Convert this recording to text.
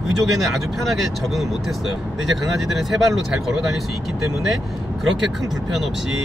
의족에는 아주 편하게 적응을 못했어요. 근데 이제 강아지들은 세 발로 잘 걸어 다닐 수 있기 때문에 그렇게 큰 불편 없이.